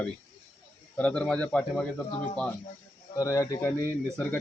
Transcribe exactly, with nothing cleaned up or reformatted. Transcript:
खरं तर माझ्या पाठीमागे जर तुम्ही पाहाल तर या ठिकाणी निसर्ग.